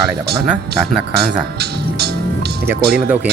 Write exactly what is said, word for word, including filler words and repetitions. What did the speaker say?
လိုက်တာပေါ့နော်နော်ဒါနှစ်ခန်းစာ။အဲ့ကြကော်လေးမသုတ်ခင်။